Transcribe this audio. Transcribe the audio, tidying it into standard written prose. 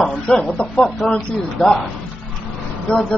I'm saying, what the fuck currency is Dosh? I feel like